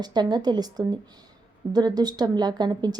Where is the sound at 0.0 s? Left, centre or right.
Centre.